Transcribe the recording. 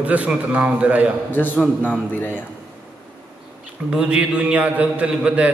जसवंत नाम दिराया। जसवंत नाम दिराया। दूजी दुनिया जब तक बधे।